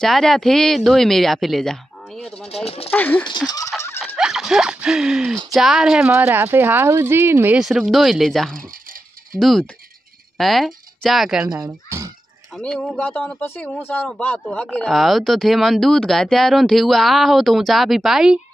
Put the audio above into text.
चारिया थे, दो ही मेरे आपे ले जा। हाँ, यो तो मन। चार है मारे आपे हाहू जी, मैं सिर्फ दो ही ले जा दूध। है, चा करना। हमें हूँ गाता हूँ, पसी हूँ सारो बात तो हागे। आओ तो थे मन दूध गात्या रो, थे हुआ आ हो तो हूँ चा भी पाई।